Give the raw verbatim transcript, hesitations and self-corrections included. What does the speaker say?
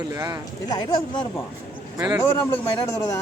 இல்லையா? இல்லை, ஹைதராபாத் தான் இருப்போம். சொந்த ஊர் நம்மளுக்கு மயிலாடுதுறை தான்.